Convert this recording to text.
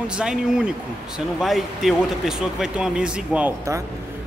Um design único, você não vai ter outra pessoa que vai ter uma mesa igual, tá?